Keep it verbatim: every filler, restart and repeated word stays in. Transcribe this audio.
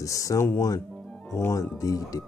Someone on the